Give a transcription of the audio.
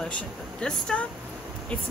Lotion. But this stuff, it's